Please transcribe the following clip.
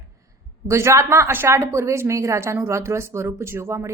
ગુજરાતમાં અષાઢ પૂર્વે જ મેઘરાજાનું રૌદ્ર સ્વરૂપ જોવા મળ્યું.